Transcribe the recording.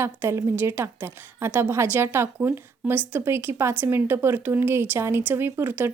टाकताल म्हणजे टाकताल. आता भाज्या टाकून मस्तपैकी 5 मिनटं परतून घ्यायच्या आणि चवीपुरतं.